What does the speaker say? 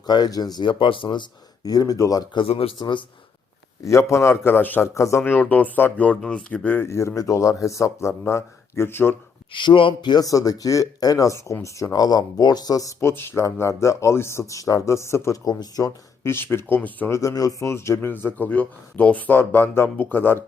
KYC'nizi yaparsanız 20 dolar kazanırsınız. Yapan arkadaşlar kazanıyor dostlar. Gördüğünüz gibi 20 dolar hesaplarına geçiyor. Şu an piyasadaki en az komisyonu alan borsa spot işlemlerde, alış satışlarda sıfır komisyon, hiçbir komisyon ödemiyorsunuz, cebinize kalıyor. Dostlar, benden bu kadar.